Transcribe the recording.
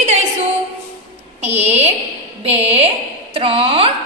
દઈશું. 1, 2, 3.